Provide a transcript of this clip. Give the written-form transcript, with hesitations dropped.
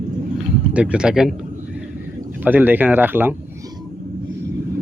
দেখতে থাকেন, পাতিলটা এখানে রাখলাম।